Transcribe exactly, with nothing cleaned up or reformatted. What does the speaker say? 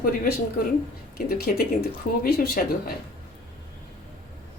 পরিবেশন করুন, কিন্তু খেতে কিন্তু খুবই সুস্বাদু হয়।